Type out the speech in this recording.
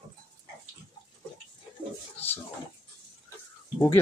So we'll get